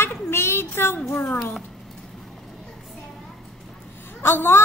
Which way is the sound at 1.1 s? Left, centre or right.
Left.